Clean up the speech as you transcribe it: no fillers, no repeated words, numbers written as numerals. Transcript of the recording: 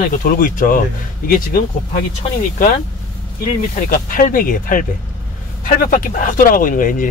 이거 돌고 있죠. 네. 이게 지금 곱하기 1000이니까 1m니까 800이에요. 800. 800바퀴 막 돌아가고 있는 거예요, 엔진이.